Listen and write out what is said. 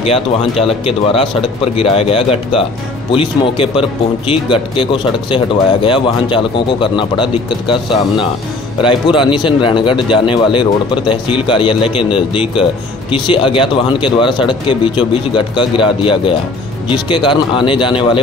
अज्ञात वाहन चालक के द्वारा सड़क पर गिराया गया गटका। पुलिस मौके पर पहुंची, गटके को सड़क से हटवाया गया। वाहन चालकों को करना पड़ा दिक्कत का सामना। रायपुर रानी से नारायणगढ़ जाने वाले रोड पर तहसील कार्यालय के नज़दीक किसी अज्ञात वाहन के द्वारा सड़क के बीचों बीच गटका गिरा दिया गया, जिसके कारण आने जाने वाले।